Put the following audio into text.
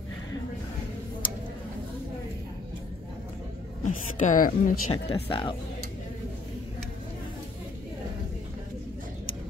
A skirt. I'm gonna check this out.